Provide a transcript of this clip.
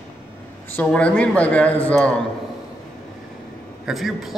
So what I mean by that is if you